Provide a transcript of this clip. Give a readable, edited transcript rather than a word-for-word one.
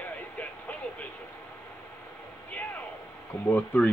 Combo three.